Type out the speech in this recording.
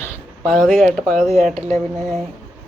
പകുതി കേട്ട് പകുതി കേട്ടില്ല. പിന്നെ ഞാൻ.